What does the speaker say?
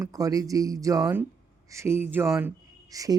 করে যেই জন সেই জন সে।